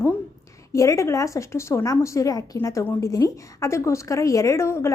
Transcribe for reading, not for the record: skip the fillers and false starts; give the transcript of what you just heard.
2 glass ಅಷ್ಟು ಸೋನಾ ಮಸೂರಿ ಅಕ್ಕಿನ ತೊಗೊಂಡಿದ್ದೀನಿ. ಅದಕ್ಕೋಸ್ಕರ 2.